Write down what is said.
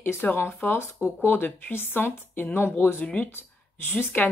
Et se renforce au cours de puissantes et nombreuses luttes jusqu'à